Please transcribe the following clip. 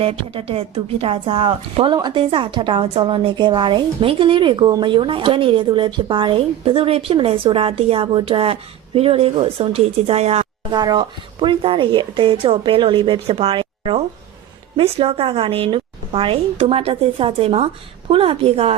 လည်းဖြတ်တတ်တဲ့သူဖြစ်တာကြောင့်ဘောလုံးအသင်းစာထက်တောင်ကျော်လွန်နေခဲ့ပါတယ်။မိန်းကလေးတွေကိုမယိုးနိုင်တွဲနေတဲ့သူလည်းဖြစ်ပါတယ်။ဘယ်သူတွေဖြစ်မလဲဆိုတာသိရဖို့အတွက်ဗီဒီယိုလေးကိုအဆုံးထိကြည့်ကြရကတော့ပရိသတ်တွေရဲ့အသေးကြော်ပဲလော်လေးပဲဖြစ်ပါတယ်။တော့ Miss လောကကနေနုပါတယ်။သူမတက်သစ်စချိန်မှာဖူးလာပြေက